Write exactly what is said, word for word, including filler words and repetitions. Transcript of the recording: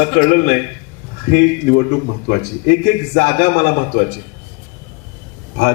कळलं नाही, ही निवडणूक महत्वाची, एक एक जागा मला महत्वाची.